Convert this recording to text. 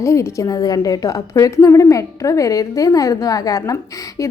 വിരിക്കുന്നത് കണ്ടു കേട്ടോ. അപ്പോഴേക്കും നമ്മുടെ മെട്രോ വരരുതേന്നായിരുന്നു. കാരണം.